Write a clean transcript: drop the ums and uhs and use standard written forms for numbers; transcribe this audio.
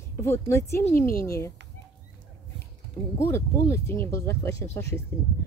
Вот, но тем не менее, город полностью не был захвачен фашистами.